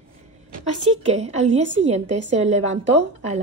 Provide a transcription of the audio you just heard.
Así que al día siguiente se levantó a